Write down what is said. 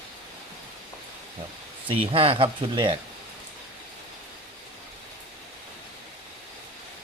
ครับ45ครับชุดแรก